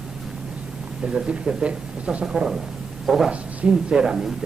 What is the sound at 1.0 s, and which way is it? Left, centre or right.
Speech, centre.